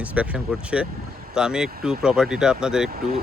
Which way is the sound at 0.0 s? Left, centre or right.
Centre.